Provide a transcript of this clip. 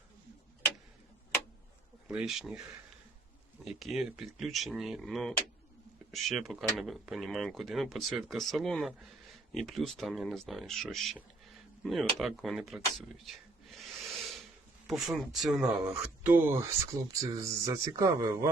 Лишніх, які підключені, ну, ще поки не розуміємо куди. Ну, підсвітка салона і плюс там, я не знаю, що ще. Ну і отак вони працюють. По функціоналу. Хто з хлопців зацікавив, вам.